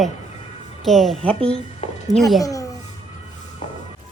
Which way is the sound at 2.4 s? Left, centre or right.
Centre.